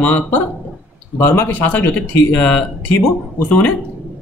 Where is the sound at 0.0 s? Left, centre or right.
Left.